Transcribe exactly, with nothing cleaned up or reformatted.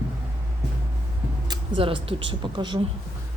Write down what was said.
Зараз тут ще покажу.